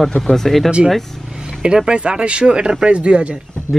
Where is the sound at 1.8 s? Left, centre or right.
Right.